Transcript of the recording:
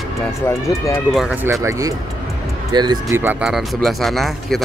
Nah, selanjutnya gue bakal kasih lihat lagi. Dia ada di pelataran sebelah sana. Kita